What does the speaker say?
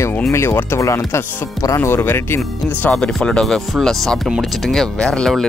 உண்மையிலேயே ஒர்த்தபுளானது தான், சூப்பரான ஒரு வெரைட்டி. இந்த ஸ்ட்ராபெரி ஃபலூடாவை ஃபுல்லாக சாப்பிட்டு முடிச்சிட்டுங்க. வேறு லெவலில்.